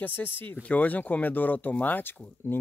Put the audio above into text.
Acessível. Porque hoje um comedouro automático,